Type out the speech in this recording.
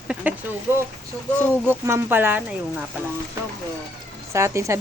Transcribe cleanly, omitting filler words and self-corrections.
Ang sugok. Sugok. Sugok man pala. Ayo nga pala. Oh, sugok. Sa atin sa